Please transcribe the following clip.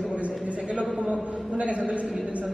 Porque decía que loco como una canción que le escribí pensando.